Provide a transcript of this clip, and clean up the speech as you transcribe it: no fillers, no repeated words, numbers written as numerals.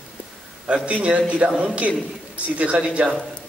Artinya tidak mungkin Siti Khadijah.